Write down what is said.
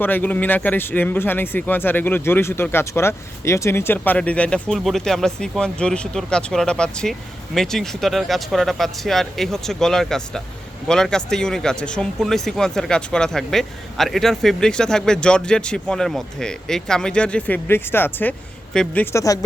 করা, এগুলো meenakari rainbow shining sequence, আর এগুলো জরি সুতোর কাজ করা। এই হচ্ছে নিচের পাড়ের ডিজাইনটা। ফুল বডিতে আমরা সিকোয়েন্স জরি সুতোর কাজ করাটা পাচ্ছি, ম্যাচিং সুতাটার কাজ করাটা পাচ্ছি। আর এই হচ্ছে গলার কাজটা, গলার কাজটা ইউনিক আছে, সম্পূর্ণ সিকোয়েন্সের কাজ করা থাকবে। আর এটার ফেব্রিক্সটা থাকবে জর্জেট শিফনের মধ্যে। এই কামিজের যে ফেব্রিক্সটা আছে, ফেব্রিক্সটা থাকবে।